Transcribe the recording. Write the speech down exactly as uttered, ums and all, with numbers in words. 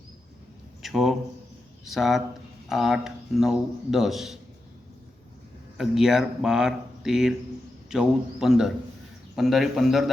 છ, સાત, આઠ, નવ, દસ, અગિયાર, બાર, તેર, ચૌદ, પંદર. પંદરે પંદર.